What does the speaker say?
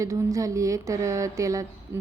धुवून झाली आहे तर तेलात.